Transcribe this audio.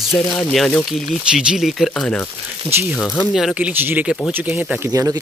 ज़रा न्यानों के लिए चीज़ी लेकर आना। जी हाँ, हम न्यानों के लिए चीज़ी लेकर पहुँच चुके हैं ताकि न्यानों के।